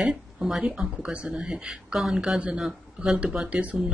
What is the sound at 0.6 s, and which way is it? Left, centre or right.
Speech, centre.